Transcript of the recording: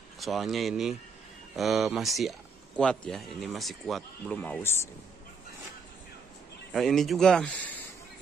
Soalnya ini masih kuat ya, ini masih kuat, belum aus. Dan ini juga.